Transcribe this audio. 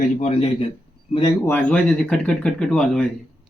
पोरांच्या ह्याच्यात, म्हणजे वाजवायचे ते खटखट खटखट वाजवायचे.